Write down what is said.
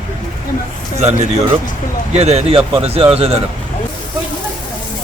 Zannediyorum. Gereğini yapmanızı arz ederim.